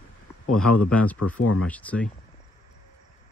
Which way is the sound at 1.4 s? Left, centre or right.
Left.